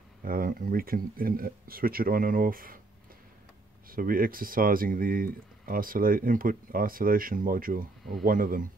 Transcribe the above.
And we can switch it on and off. So we're exercising the input isolation module, or one of them.